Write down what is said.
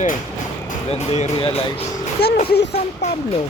Then they realize. Yan si San Pablo.